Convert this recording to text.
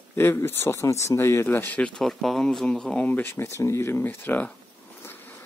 Ev 3 sotun içində yerləşir. Torpağın uzunluğu 15 metrin 20 metrə.